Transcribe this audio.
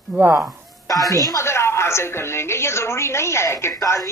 वाह। तालीम अगर आप हासिल कर लेंगे, ये जरूरी नहीं है कि तालीम।